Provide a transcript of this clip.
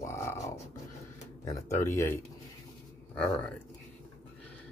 Wow. And a 38. All right.